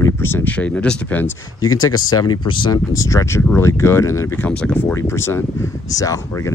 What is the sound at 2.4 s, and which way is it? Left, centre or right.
Speech, centre.